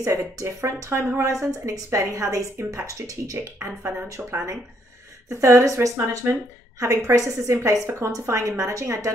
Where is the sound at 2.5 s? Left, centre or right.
Right.